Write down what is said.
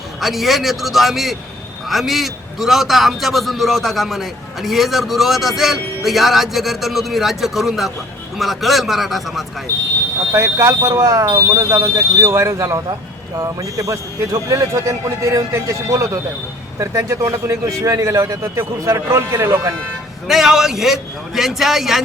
आणि हे नेतृत्व आम्ही आम्ही दुरावता, आमच्यापासून दुरावता कामा नाही. आणि हे जर दुरावत असेल तर या राज्यकर्त्यांना तुम्ही राज्य करून दाखवा, तुम्हाला कळेल मराठा समाज काय आहे. आता एक काल परवा मनोज दादांचा एक व्हिडिओ व्हायरल झाला होता. म्हणजे ते बस ते झोपलेलेच होते आणि कोणीतरी येऊन त्यांच्याशी बोलत होते, तर त्यांच्या तोंडातून एक दोन शिव्या निघाल्या होत्या, तर ते खूप सारं ट्रोल केले लोकांनी. नाही अहो, हे त्यांच्या.